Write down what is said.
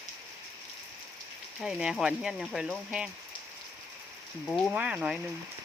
ให้แหน่หอนเฮียนยังค่อยลงแห้ง บูมาหน่อยหนึง